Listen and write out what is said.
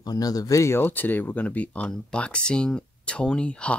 Another video. Today we're going to be unboxing Tony Hawk.